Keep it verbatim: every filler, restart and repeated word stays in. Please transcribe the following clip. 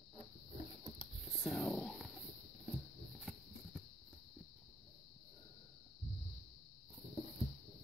So.